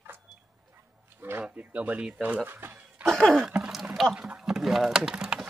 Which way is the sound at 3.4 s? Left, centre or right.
Centre.